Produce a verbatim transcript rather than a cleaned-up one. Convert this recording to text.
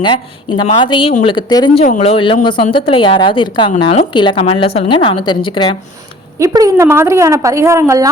இந்த மாதிரி உங்களுக்கு தெரிஞ்சவங்களோ இல்லை உங்கள் சொந்தத்தில் யாராவது இருக்காங்கனாலும் கீழே கமெண்ட்ல சொல்லுங்கள், நானும் தெரிஞ்சுக்கிறேன். இப்படி இந்த மாதிரியான பரிகாரங்கள்லாம்.